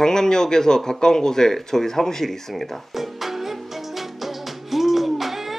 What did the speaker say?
강남역에서 가까운 곳에 저희 사무실이 있습니다.